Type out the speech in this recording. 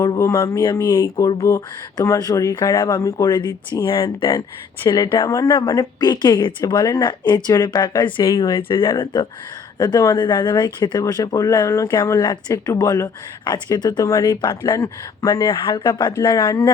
করবো মাম্মি, আমি এই করব, তোমার শরীর খারাপ আমি করে দিচ্ছি, হ্যান ত্যান। ছেলেটা আমার না মানে পেকে গেছে, বলে না এঁচোড়ে পাকা, সেই হয়েছে জানো তো। তো তোমাদের দাদাভাই খেতে বসে পড়লো। আমি বললাম কেমন লাগছে একটু বলো, আজকে তো তোমার এই পাতলা মানে হালকা পাতলা রান্না।